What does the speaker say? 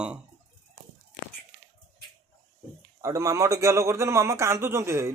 ଆଉ ଗୋଟେ ମାମା ଗୋଟେ ଗେଲ କରିଦେନୁ, ମାମା କାନ୍ଦୁଛନ୍ତି।